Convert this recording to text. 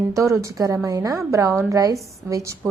ఎంతో రుచికరమైన brown rice veg.